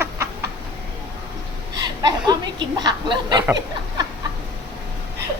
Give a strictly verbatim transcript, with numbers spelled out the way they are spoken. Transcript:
แปลว่าไม่กินผักเลย